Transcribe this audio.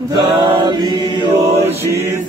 Dali hoje.